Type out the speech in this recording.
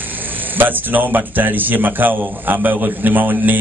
Basi tunaomba tutayarishie makao ambayo ni.